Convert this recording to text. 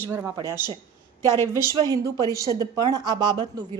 દેશભરમાં પડ્યા છે, ત્યારે વિશ્વ હિન્દુ પરિષદ પણ આ બાબતનો વિરોધ.